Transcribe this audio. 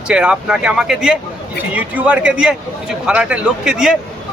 আপনাকে আমাকে দিয়ে, কিছু ইউটিউবারকে দিয়ে, কিছু ভাড়াটের লোককে দিয়ে।